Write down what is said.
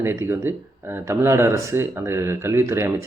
நேற்றுக்கு வந்து தமிழ்நாடு அரசு அந்த கல்வித்துறை அமைச்சர்.